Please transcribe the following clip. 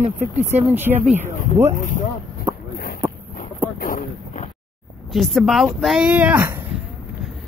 The 57 Chevy. What? Just about there.